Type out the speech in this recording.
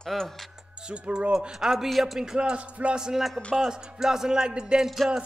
Super raw. I be up in class, flossing like a boss, flossing like the dentist.